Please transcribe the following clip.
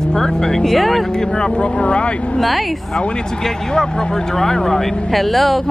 Perfect. Yeah. So I can give her a proper ride. Nice. Now we need to get you a proper dry ride. Hello.